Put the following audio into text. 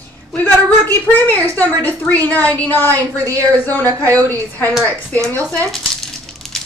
We've got a rookie premieres number to 399 for the Arizona Coyotes, Henrik Samuelsson.